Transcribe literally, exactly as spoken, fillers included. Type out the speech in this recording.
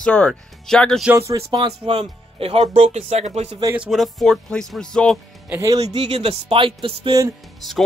Third. Jagger Jones response from a heartbroken second place in Vegas with a fourth place result. And Hailie Deegan, despite the spin, scored.